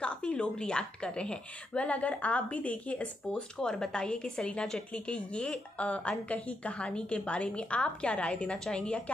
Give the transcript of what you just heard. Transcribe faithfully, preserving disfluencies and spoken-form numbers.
काफ़ी लोग रिएक्ट कर रहे हैं। वेल, अगर आप भी देखिए इस पोस्ट को और बताइए कि सेलिना जेटली के ये अनकही कहानी के बारे में आप क्या राय देना चाहेंगे या क्या।